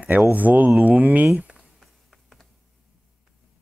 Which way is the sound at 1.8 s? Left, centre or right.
Centre.